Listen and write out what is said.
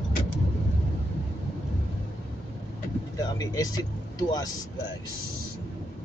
Kita ambil exit Tuas, guys.